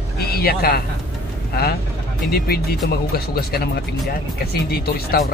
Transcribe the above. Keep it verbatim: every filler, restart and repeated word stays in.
Iiyak ka. Ha? Hindi pwede dito maghugas-hugas ka ng mga pinggan kasi hindi ito restaurant.